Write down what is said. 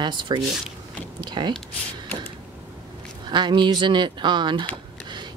Mess for you. Okay. I'm using it on